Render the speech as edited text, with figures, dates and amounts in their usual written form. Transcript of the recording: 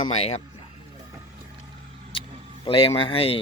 ใหม่ครับ แปลงมาให้